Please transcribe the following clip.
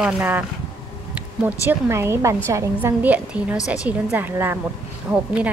Còn một chiếc máy bàn chải đánh răng điện thì nó sẽ chỉ đơn giản là một hộp như này.